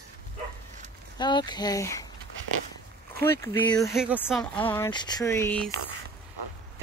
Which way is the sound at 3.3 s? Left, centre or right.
Centre.